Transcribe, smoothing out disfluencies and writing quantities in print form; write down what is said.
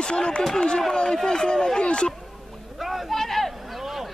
Lo que quiso con la defensa de Matienzo.